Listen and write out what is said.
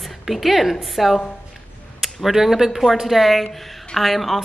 Begin. So we're doing a big pour today. I am